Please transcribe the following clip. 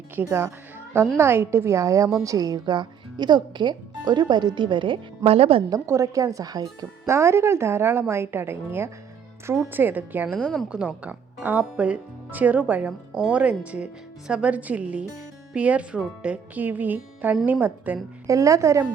കഴിക്കുക, നന്നായിട്ട് വ്യായാമം ചെയ്യുക, ഇതൊക്കെ ഒരു പരിധിവരെ മലബന്ധം കുറയ്ക്കാൻ സഹായിക്കും. നാരുകൾ ധാരാളമായിട്ടടങ്ങിയ ഫ്രൂട്ട്സ് ഏതൊക്കെയാണെന്ന് നമുക്ക് നോക്കാം. Apple, ചെറുപഴം, orange, സബർജില്ലി, pear fruit, kiwi, തണ്ണിമത്തൻ, എല്ലാതരം.